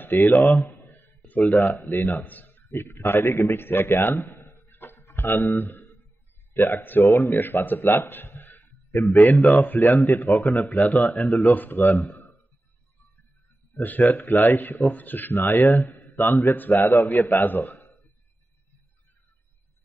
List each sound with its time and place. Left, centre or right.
0.2 s speech: left
0.6 s a man's voice: left
10.6 s speech: centre
11.1 s a man's voice: left
13.7 s a man's voice: left